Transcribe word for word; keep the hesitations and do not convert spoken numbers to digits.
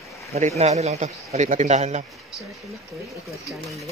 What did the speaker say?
Maliit na ano lang to. Maliit na tindahan lang.